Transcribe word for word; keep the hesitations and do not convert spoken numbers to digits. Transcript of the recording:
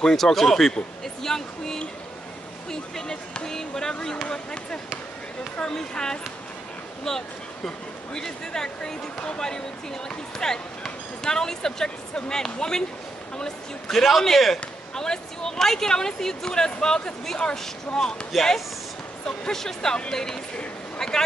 Queen, talk to the people. It's Young Queen, Queen Fitness Queen, whatever you would like to refer me as. Look, we just did that crazy full body routine, and like he said, it's not only subjected to men. Woman, I want to see you Get out there. I want to see you like it. I want to see you do it as well, because we are strong. Okay? Yes. So push yourself, ladies. I got